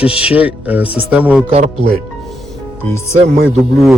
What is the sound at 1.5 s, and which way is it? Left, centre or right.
Speech, right.